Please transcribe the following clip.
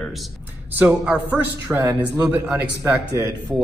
So our first trend is a little bit unexpected for